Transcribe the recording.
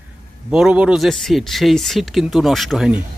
বড় বড় যে সিট, সেই সিট কিন্তু নষ্ট হয়নি।